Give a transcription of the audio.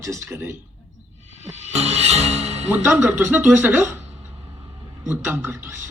Adjust करेल. मुद्दाम करतोस ना तू हे सगळं? मुद्दाम करतोस.